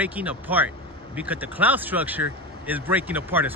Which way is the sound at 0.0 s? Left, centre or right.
Centre.